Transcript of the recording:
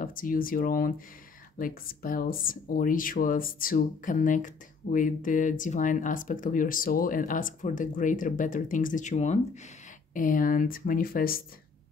Have to use your own like spells or rituals to connect with the divine aspect of your soul and ask for the greater, better things that you want and manifest.